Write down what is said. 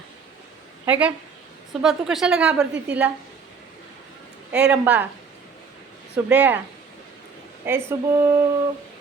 है का सुबा, तू कशाला घाबरते तिला? ए रंबा, सुबड्या, ए सुबू.